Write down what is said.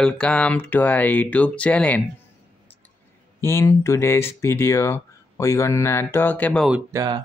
Welcome to our YouTube channel. In today's video, we gonna talk about the